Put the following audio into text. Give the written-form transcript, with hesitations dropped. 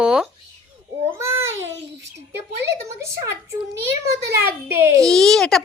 ও মা, এই লিপস্টিকটা পরলে তোমাকে শাকচুন্নির মতো লাগবে। কি এটা?